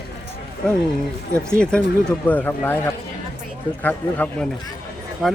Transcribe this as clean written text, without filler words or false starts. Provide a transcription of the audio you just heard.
ทั้ง FC ทั้งยูทูบเบอร์ครับหลายครับ คึกคักอยู่ครับมื้อนี้ มา